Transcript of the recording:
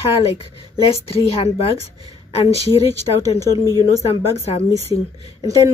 Her like less 3 handbags, and she reached out and told me, you know, some bags are missing. And then